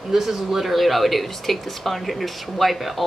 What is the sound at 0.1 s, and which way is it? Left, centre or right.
Speech, centre.